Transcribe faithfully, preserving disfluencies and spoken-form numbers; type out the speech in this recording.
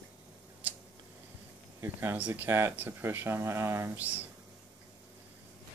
Here comes the cat to push on my arms.